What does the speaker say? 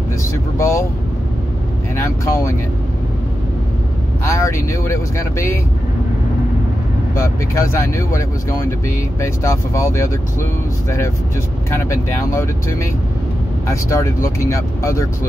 The Super Bowl, and I'm calling it. I already knew what it was going to be, but because I knew what it was going to be based off of all the other clues that have just kind of been downloaded to me, I started looking up other clues.